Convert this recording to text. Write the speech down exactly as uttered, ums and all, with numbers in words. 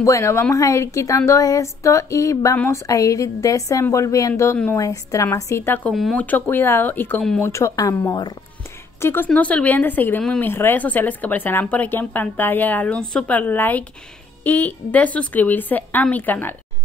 Bueno, vamos a ir quitando esto y vamos a ir desenvolviendo nuestra masita con mucho cuidado y con mucho amor. Chicos, no se olviden de seguirme en mis redes sociales que aparecerán por aquí en pantalla, darle un super like y de suscribirse a mi canal.